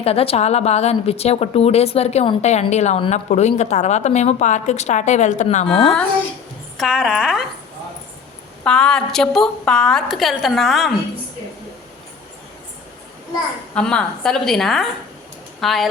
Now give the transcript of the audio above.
కదా, చాలా బాగా అనిపించాయి. ఒక 2 డేస్ వరకే ఉంటాయండి ఇలా ఉన్నప్పుడు. ఇంకా తర్వాత మేము పార్క్కి స్టార్ట్ అయ్యి వెళ్తున్నాము. కారా పార్క్ చెప్పు, పార్క్కి వెళ్తున్నాం. అమ్మ తలుపు దీనా?